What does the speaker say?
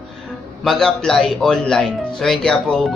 Mag-apply online. So yun, kaya po.